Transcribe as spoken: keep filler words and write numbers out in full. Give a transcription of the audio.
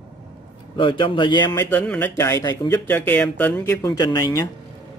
Rồi trong thời gian máy tính mình nó chạy, thầy cũng giúp cho các em tính cái phương trình này nhé.